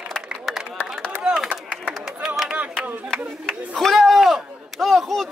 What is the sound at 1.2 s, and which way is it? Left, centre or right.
Chop, centre.